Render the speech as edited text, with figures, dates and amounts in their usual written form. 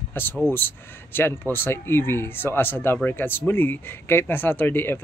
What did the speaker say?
As host dyan po sa EV. So as a Dabarkads muli, kahit na Saturday.